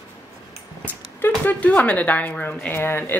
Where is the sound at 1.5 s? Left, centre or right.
Centre.